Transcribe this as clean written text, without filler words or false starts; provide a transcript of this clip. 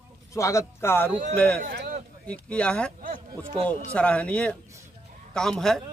स्वागत का रूप में किया है, उसको सराहनीय काम है।